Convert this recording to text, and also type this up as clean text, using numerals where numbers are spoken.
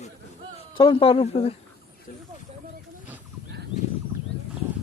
চলেন পাহাড়ের উপরে।